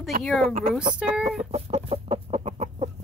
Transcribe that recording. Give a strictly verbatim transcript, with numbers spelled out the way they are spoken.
That you're a rooster?